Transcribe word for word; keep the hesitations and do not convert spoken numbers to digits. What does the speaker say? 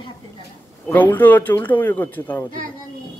ওটা উল্টো হচ্ছে, উল্টো ইয়ে করছে তারাবাতি।